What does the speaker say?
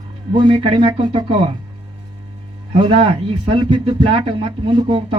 ಭೂಮಿ ಕಡಿಮೆ ಹಾಕೊಂತ ಹೋಕ್ಕವ, ಹೌದಾ? ಈಗ ಸ್ವಲ್ಪ ಇದ್ದು ಪ್ಲಾಟ್ ಮತ್ತೆ ಮುಂದಕ್ಕೆ ಹೋಗ್ತಾವ.